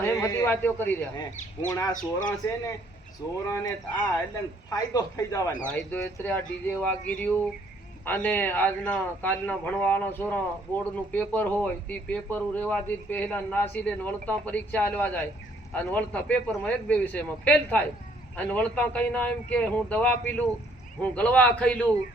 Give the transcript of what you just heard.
એમ બધી વાતો કરી રહ્યા. હે, પણ આ સોરા છે ને, સોરાને આ એટલે ફાયદો થઈ જવાનો. ફાયદો એટલે આ ડીજે વાગી રહ્યું અને આજના કાલના ભણવાળા છોરા બોર્ડનું પેપર હોય તે પેપર રેવા દી પહેલા નાસી લે, વળતા પરીક્ષા હાલવા જાય અને વળતા પેપરમાં એક બે વિષયમાં ફેલ થાય અને વળતા કઈ ના એમ કે હું દવા પીલું, હું ગળવા ખાઈ લઉં.